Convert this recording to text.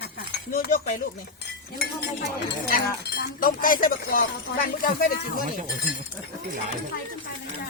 นู่นยกไปลูกนี่ ต้มไก่ใส่บักกอกบ้านพวกเจ้าเคยได้กินบ่นี่ ไปขึ้นไปเลยจ้ะ